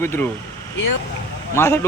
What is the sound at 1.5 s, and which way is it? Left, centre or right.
Speech, centre.